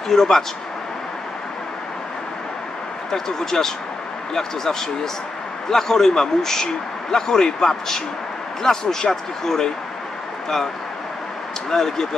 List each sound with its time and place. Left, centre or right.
0.1 s speech: centre
3.1 s speech: centre
11.7 s speech: centre